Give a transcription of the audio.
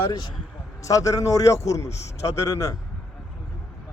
Çadırını oraya kurmuş. Çadırını.